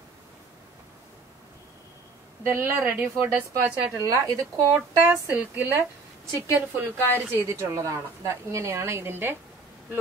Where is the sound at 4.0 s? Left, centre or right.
Right.